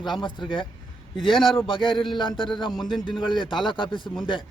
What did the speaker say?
ಗ್ರಾಮಸ್ಥರಿಗೆ ಇದೇನಾದ್ರು ಬಗೆಹರಿಲಿಲ್ಲ ಅಂತಂದರೆ ನಾವು ಮುಂದಿನ ದಿನಗಳಲ್ಲಿ ತಾಲೂಕು ಆಫೀಸ್ ಮುಂದೆ.